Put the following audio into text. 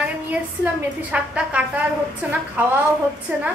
আগে নিয়ে এসেছিলাম মেথি শাকটা, কাটা আর হচ্ছে না, খাওয়াও হচ্ছে না।